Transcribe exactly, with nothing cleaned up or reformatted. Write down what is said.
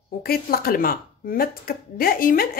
وكيطلق الماء. ما تك... دائما.